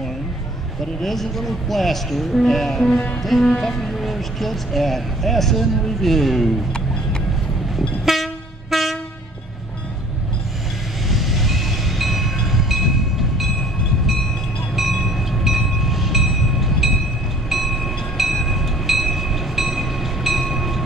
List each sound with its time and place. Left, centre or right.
1.0 s speech: centre
6.7 s music: centre
7.7 s train: centre
11.1 s train: centre
14.8 s train: centre